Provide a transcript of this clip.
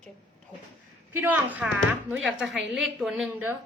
7 6พี่น้องคะหนูอยากจะให้เลขตัวหนึ่งเด้อ